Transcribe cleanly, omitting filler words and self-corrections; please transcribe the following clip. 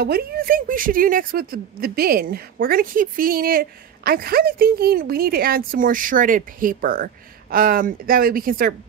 What do you think we should do next with the bin? We're going to keep feeding it. I'm kind of thinking we need to add some more shredded paper. That way we can start